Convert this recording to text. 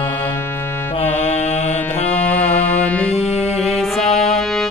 पा धा नी सा।